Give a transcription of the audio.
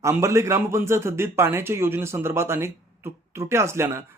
आंबर्ले ग्रामपंचायत हद्दीत पाण्याच्या योजनेसंदर्भात अनेक त्रुट्या असल्यानं.